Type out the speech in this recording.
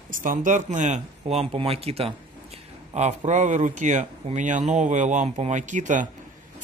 Стандартная лампа Makita, а в правой руке у меня новая лампа Makita.